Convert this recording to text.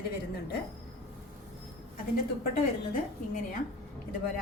വരുന്നുണ്ട്. അതിന്റെ ദുപ്പട്ട വരുന്നത് ഇങ്ങനെയാണ്, ഇതുപോലെ.